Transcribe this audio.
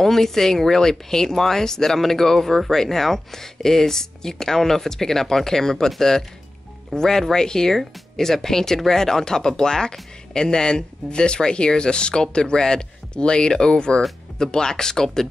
Only thing really paint-wise that I'm going to go over right now is, I don't know if it's picking up on camera, but the red right here is a painted red on top of black, and then this right here is a sculpted red laid over the black sculpted.